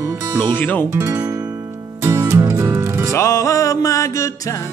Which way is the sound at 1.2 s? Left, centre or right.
Right.